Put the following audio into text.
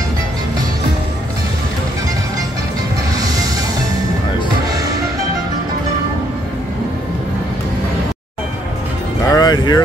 Nice. All right, here.